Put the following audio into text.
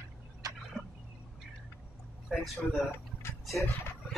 Thanks for the tip.